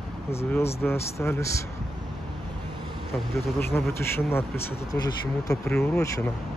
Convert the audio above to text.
Звезды остались. Там где-то должна быть еще надпись. Это тоже чему-то приурочено.